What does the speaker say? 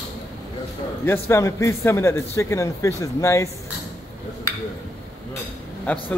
Yes, sir. Yes, family, please tell me that the chicken and the fish is nice. This is good. Yeah. Absolutely.